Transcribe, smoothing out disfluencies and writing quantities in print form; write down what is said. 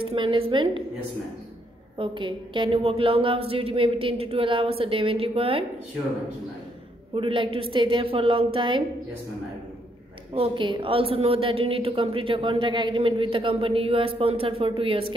Management? Yes, ma'am. Okay. Can you work long hours duty, maybe 10 to 12 hours a day when required? Sure, ma'am. Would you like to stay there for a long time? Yes, ma'am, I would like to. Okay. Also note that you need to complete your contract agreement with the company you are sponsored for 2 years.